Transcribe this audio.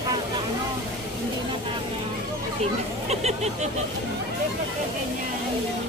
Ano, hindi nakaka-itim. Pero pagka ganyan,